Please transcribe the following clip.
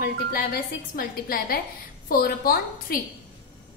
Multiply by 6 multiply by 4 upon 3.